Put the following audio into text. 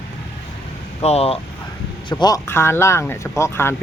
ก็ เฉพาะคานล่างเนี่ยเฉพาะคาน